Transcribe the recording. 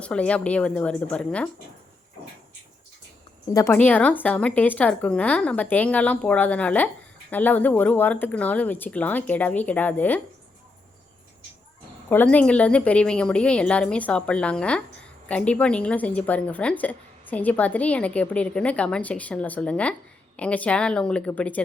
சொலையாக அப்படியே வந்து வருது பாருங்கள். இந்த பணியாரம் செம டேஸ்ட்டாக இருக்குங்க. நம்ம தேங்காய்லாம் போடாதனால நல்லா வந்து ஒரு வாரத்துக்குனாலும் வச்சுக்கலாம், கெடவே கெடாது. குழந்தைங்கள்லேருந்து பெரியவங்க முடியும் எல்லாருமே சாப்பிட்லாங்க. கண்டிப்பாக நீங்களும் செஞ்சு பாருங்கள் ஃப்ரெண்ட்ஸ். செஞ்சு பார்த்துட்டு எனக்கு எப்படி இருக்குன்னு கமெண்ட் செக்ஷனில் சொல்லுங்கள். எங்கள் சேனல் உங்களுக்கு பிடிச்சிருந்தா.